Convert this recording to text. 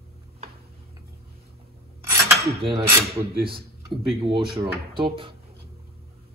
Then I can put this big washer on top.